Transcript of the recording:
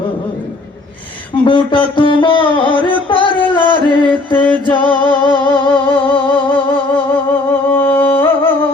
বোটা তোমার পারলারেতে যায়।